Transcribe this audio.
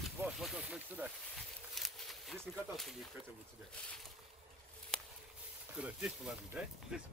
Вот, вот, вот, смотри сюда. Здесь накататься будет хотя бы у тебя. Куда? Здесь положить, да? Здесь.